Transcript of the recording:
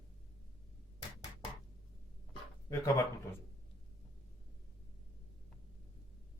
Ve kabartma tozu.